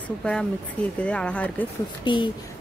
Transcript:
சூப்பராக மிக்ஸி இருக்குது, அழகாக இருக்குது. 50.